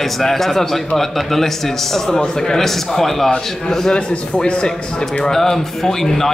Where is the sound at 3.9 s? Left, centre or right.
Left.